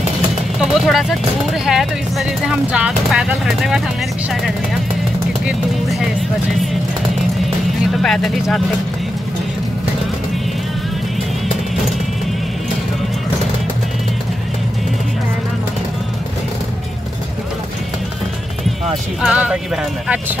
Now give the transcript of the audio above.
तो वो थोड़ा सा दूर है, तो इस वजह से हम जा तो पैदल रहे थे, बट हमने रिक्शा कर लिया क्योंकि दूर है इस वजह से, नहीं तो पैदल ही जाते। हाँ, शीतला माता की बहन है। अच्छा।